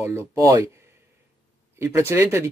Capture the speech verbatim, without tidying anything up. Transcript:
Poi il precedente di